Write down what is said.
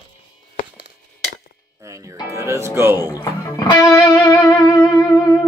And you're good as gold.